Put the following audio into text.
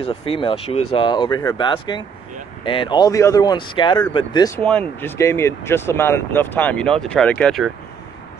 She's a female. She was over here basking, and all the other ones scattered, but this one just gave me just amount enough time, you know, to try to catch her.